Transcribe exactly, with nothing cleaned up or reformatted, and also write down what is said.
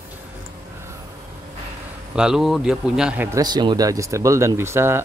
Lalu dia punya headrest yang udah adjustable dan bisa.